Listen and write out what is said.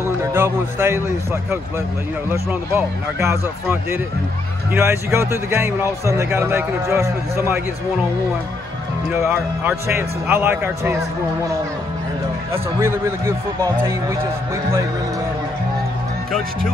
They're doubling Staley. It's like, Coach, let's run the ball. And our guys up front did it. And, you know, as you go through the game and all of a sudden they got to make an adjustment and somebody gets one-on-one, you know, our chances, I like our chances going one-on-one. And that's a really, really good football team. We played really well tonight. Coach, two.